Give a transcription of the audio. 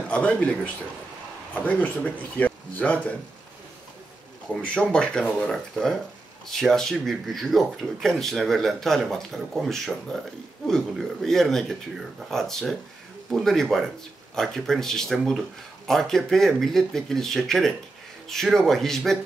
Aday bile göstermedi. Aday göstermek ihtiyaç zaten komisyon başkanı olarak da siyasi bir gücü yoktu. Kendisine verilen talimatları komisyonda uyguluyor ve yerine getiriyordu. Hadise bundan ibaret. AKP'nin sistemi budur. AKP'ye milletvekili seçerek Sinop'a hizmet